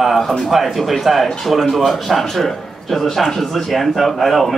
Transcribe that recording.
很快就会在多伦多上市。这次上市之前，再来到我们。